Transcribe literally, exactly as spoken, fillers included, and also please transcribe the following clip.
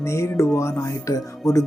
നേരിടുവാനായിട്ട് ഒരു.